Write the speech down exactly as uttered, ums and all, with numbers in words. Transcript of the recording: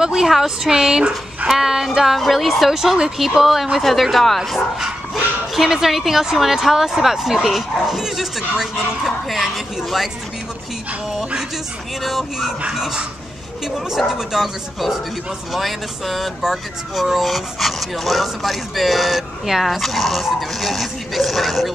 Probably house trained and uh, really social with people and with other dogs. Kim, is there anything else you want to tell us about Snoopy? He's just a great little companion. He likes to be with people. He just, you know, he he he wants to do what dogs are supposed to do. He wants to lie in the sun, bark at squirrels, you know, lie on somebody's bed. Yeah. That's what he wants to do. He, he's, he makes somebody really